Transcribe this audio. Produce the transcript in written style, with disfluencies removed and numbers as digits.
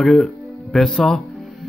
Besser.